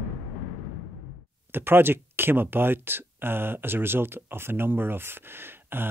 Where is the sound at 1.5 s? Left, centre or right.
Right.